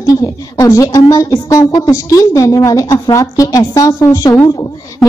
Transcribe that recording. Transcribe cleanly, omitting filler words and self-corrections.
है और ये अमल इस कौम को तश्कील देने वाले अफराद के एहसास और शऊर को।